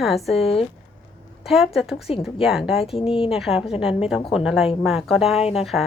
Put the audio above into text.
หาซื้อ แทบจะทุกสิ่งทุกอย่างได้ที่นี่นะคะ เพราะฉะนั้นไม่ต้องขนอะไรมาก็ได้นะคะ